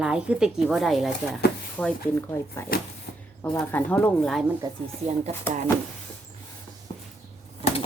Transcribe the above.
ลายคือแต่กี้บ่ได้ละจ้ะค่อยเป็นค่อยไป เพราะว่าคันเฮาลงหลายมันก็สิเสี่ยงกับการ